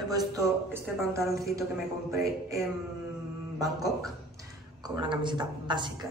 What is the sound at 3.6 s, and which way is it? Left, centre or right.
Speech, centre.